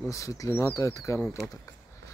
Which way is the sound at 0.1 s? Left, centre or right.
Left.